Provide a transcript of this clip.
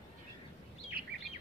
(no speech)